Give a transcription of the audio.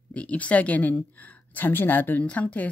잎사귀는 잠시 놔둔 상태에서.